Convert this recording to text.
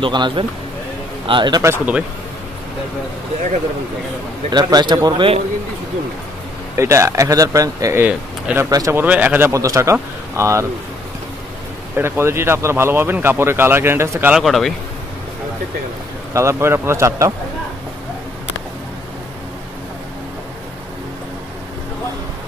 দোকান আসবেন। আর এটা প্রাইস কত ভাই? এটা প্রাইসটা পড়বে, এটা 1000, এটা প্রাইসটা পড়বে 1050 টাকা। আর এটা কোয়ালিটিটা আপনারা ভালো পাবেন, কাপড়ের কালার গ্যারান্টি আছে। কালার কটা ভাই? কালার পাবেন আপনারা 4টা।